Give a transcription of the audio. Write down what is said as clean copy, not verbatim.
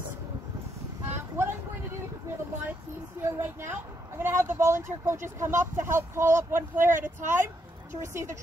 What I'm going to do, because we have a lot of teams here right now, I'm going to have the volunteer coaches come up to help call up one player at a time to receive the